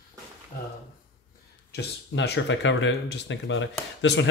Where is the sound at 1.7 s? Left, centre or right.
Left.